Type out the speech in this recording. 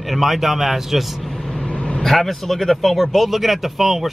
And my dumb ass just happens to look at the phone. We're both looking at the phone. We're